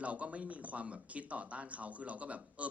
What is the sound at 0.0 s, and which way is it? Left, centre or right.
Speech, right.